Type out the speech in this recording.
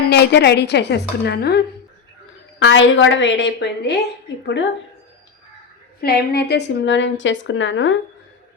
అన్నీ అయితే రెడీ చేసేసుకున్నాను. ఆయిల్ కూడా వేడైపోయింది. ఇప్పుడు ఫ్లేమ్ని అయితే సిమ్లోనే చేసుకున్నాను.